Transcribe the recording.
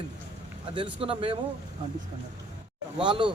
అది తెలుసుకున్న మేము వాళ్ళు.